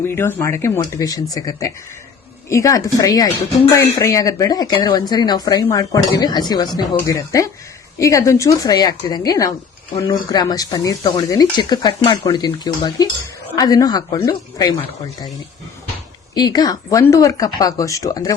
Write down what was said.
Videos ಮಾಡೋಕ್ಕೆ motivation ಸಿಗುತ್ತೆ. ಈಗ ಅದು ಫ್ರೈ ಆಯಿತು. ತುಂಬ ಏನು ಫ್ರೈ ಆಗೋದು ಬೇಡ, ಯಾಕೆಂದ್ರೆ ಒಂದ್ಸರಿ ನಾವು ಫ್ರೈ ಮಾಡ್ಕೊಂಡಿದೀವಿ, ಹಸಿ ವಾಸನೆ ಹೋಗಿರುತ್ತೆ. ಈಗ ಅದೊಂಚೂರು ಫ್ರೈ ಆಗ್ತಿದಂಗೆ ನಾವು 100 ಗ್ರಾಮ್ ಅಷ್ಟು ಪನ್ನೀರ್ ತೊಗೊಂಡಿದ್ದೀನಿ, ಚಿಕ್ಕ ಕಟ್ ಮಾಡ್ಕೊಂಡಿದ್ದೀನಿ ಕ್ಯೂಬ್ ಆಗಿ, ಅದನ್ನು ಹಾಕೊಂಡು ಫ್ರೈ ಮಾಡ್ಕೊಳ್ತಾ ಇದ್ದೀನಿ. ಈಗ 1.5 ಕಪ್ ಆಗೋಷ್ಟು, ಅಂದ್ರೆ